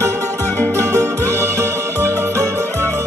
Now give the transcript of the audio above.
(no speech)